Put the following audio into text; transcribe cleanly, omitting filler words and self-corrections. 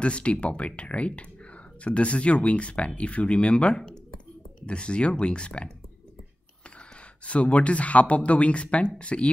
This tip of it, right? So this is your wingspan. If you remember, this is your wingspan. So what is half of the wingspan? So